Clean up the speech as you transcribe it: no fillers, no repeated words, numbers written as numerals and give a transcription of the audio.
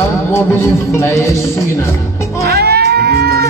Mɔbili fila ye su in na.